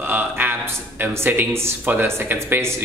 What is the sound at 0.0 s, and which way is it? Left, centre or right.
A man's voice, right.